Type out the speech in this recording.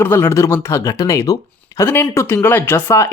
ನಡೆದಿರುವಂತಹ ಘಟನೆ ಇದು. 18 ತಿಂಗಳ ಜಸಾ.